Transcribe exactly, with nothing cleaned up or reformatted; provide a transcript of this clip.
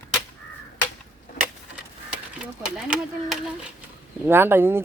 അയ്യോ, കൊല്ലാനും പറ്റില്ലല്ലോ. വേണ്ട, ഇനി നീ.